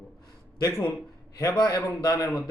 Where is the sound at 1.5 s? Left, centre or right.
Left.